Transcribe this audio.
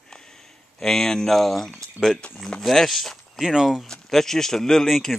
And but that's, you know, that's just a little inconvenience.